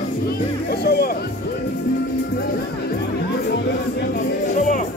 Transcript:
Oshowa. Oshowa.